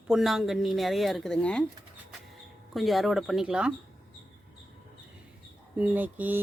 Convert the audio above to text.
பொன்னாங்கண்ணி நிறையா இருக்குதுங்க. கொஞ்சம் அறுவடை பண்ணிக்கலாம். இன்னைக்கு.